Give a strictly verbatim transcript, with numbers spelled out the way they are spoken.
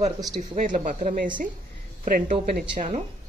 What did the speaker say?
వరకు స్టిఫ్గా ఇట్లా బక్రం వేసి ఫ్రంట్ ఓపెన్ ఇచ్చాను.